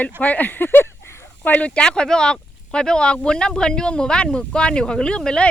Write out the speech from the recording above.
ข่อยรู้จักข่อยไปออกบุญน้ำเพิ่นอยู่หมู่บ้านหมู่ก้อนนี่ข่อยก็ลืมไปเลย